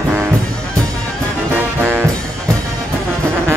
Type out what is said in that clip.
(no speech)